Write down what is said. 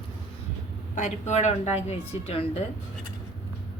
പരിപ്പ് വട ഉണ്ടാക്കി വെച്ചിട്ടുണ്ട്.